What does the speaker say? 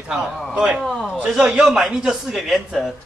对，所以说以后买蜜就四个原则。